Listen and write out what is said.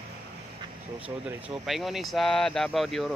So diri. So paingon ni sa Davao de Oro.